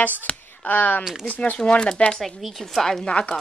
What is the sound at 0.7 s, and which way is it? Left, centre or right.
Speech, left.